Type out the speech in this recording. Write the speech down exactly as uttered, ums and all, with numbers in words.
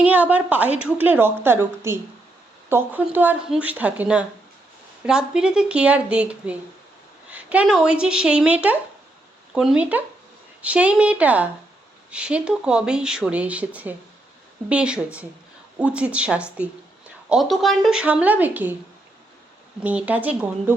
আবার পায়ে ঢুকলে রক্তারক্তি, তখন তো আর হুঁশ থাকে না। রাত বিরেতে কে আর দেখবে? কেন, ওই যে সেই মেয়েটা। কোন মেয়েটা? সেই মেয়েটা, সে তো কবেই সরে এসেছে। বেশ হয়েছে, উচিত শাস্তি। অত কাণ্ড সামলাবে কে? মেয়েটা যে গন্ড।